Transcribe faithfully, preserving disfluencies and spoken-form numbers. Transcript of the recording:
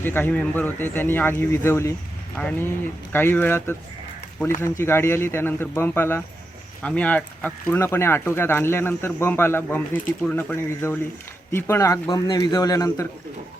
जे काही मेंबर होते त्यांनी आग ही विझवली आणि काही वेळातच पोलिसांची गाडी आली. त्यानंतर बंप आला. आम्ही आग आग पूर्णपणे आटोक्यात आणल्यानंतर बंप आला. बंपने ती पूर्णपणे विझवली. ती पण आग बंपने विझवल्यानंतर.